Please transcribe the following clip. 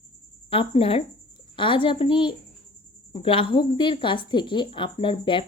আজ আপনি গ্রাহকদের কাছ থেকে আপনার।